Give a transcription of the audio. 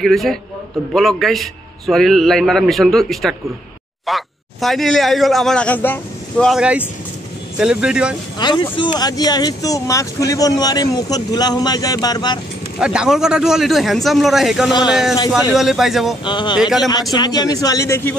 ৰৈছে। তো বলক গাইছ, ছোৱালীৰ লাইন মাৰা মিছনটো ষ্টাৰ্ট কৰোঁ। ফাইনেলি আহি গ'ল আমাৰ আকাশ দা। চোৱা গাইছ, চেলিব্ৰিটি হয়। আহিছো, আজি আহিছো, মাস্ক খুলিব নোৱাৰি, মুখত ধূলা সোমাই যায় বাৰ বাৰ। আৰু ডাঙৰ কথাটো হ'ল এইটো হেণ্ডচাম ল'ৰা, সেইকাৰণে মানে ছোৱালী ছোৱালী পাই যাব, সেইকাৰণে মাস্ক। আজি আমি ছোৱালী দেখিব।